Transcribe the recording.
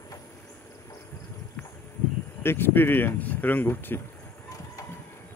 Experience, रोंगौथि।